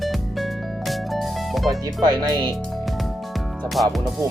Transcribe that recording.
บ่ค่อยติดไฟในสภาพอุณหภูมิ